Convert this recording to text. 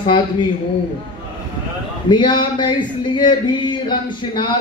आदमी हूँ। मियाँ मैं इसलिए भी गमशिनास।